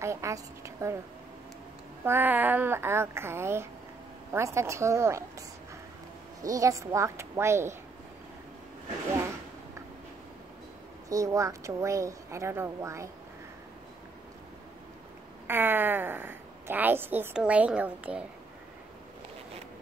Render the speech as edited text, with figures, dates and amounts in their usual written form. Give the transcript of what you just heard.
I asked the turtle. Okay. Where's the T-Rex? He just walked away. Yeah. He walked away. I don't know why. Guys, he's laying over there.